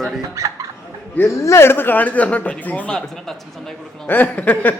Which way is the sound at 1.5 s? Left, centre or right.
Left.